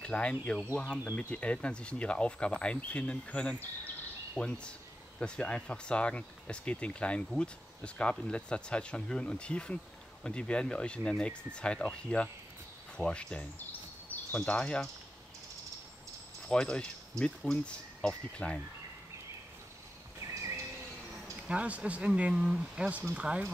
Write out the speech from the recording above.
Kleinen ihre Ruhe haben, damit die Eltern sich in ihre Aufgabe einfinden können und dass wir einfach sagen, es geht den Kleinen gut. Es gab in letzter Zeit schon Höhen und Tiefen und die werden wir euch in der nächsten Zeit auch hier vorstellen. Von daher freut euch mit uns auf die Kleinen. Ja, es ist in den ersten 3